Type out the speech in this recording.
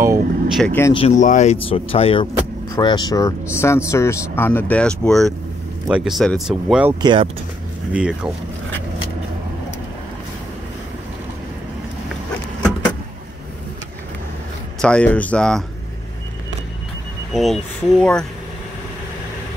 Check engine lights or tire pressure sensors on the dashboard. Like I said, it's a well-kept vehicle. Tires are all four.